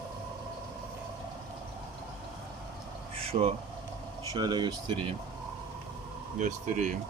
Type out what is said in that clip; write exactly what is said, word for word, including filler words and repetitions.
Şu. Şöyle göstereyim. Göstereyim.